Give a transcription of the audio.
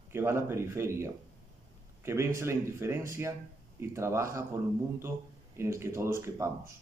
que va a la periferia, que vence la indiferencia y trabaja por un mundo en el que todos quepamos.